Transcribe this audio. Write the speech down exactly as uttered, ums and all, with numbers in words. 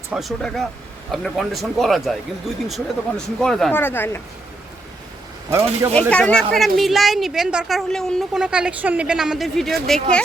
ছয়শো টাকা আপনার কন্ডিশন করা যায়, কিন্তু দুই তিনশো টাকা তো কন্ডিশন করা যায় না। করা যায় না। হয় অনেকে বলে যে এই কারণে আপনারা ভাই, মিলাই নেবেন, দরকার হলে অন্য কোনো কালেকশন নেবেন আমাদের ভিডিও দেখে।